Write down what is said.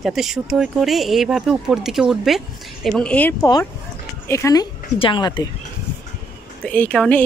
যাতে সুতোয় করে এইভাবে উপর দিকে উঠবে এবং এরপর এখানে জানলাতে। তো এই কারণে।